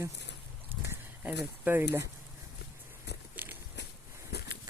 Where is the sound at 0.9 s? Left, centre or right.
Right.